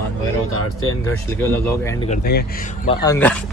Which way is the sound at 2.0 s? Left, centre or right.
Left.